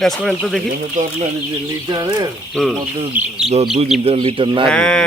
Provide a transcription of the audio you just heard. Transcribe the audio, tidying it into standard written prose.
Test করেন তো দেখি। এখানে তো আপনার এই যে লিটারের মধ্যে 2 দিন ধরে লিটার না। হ্যাঁ।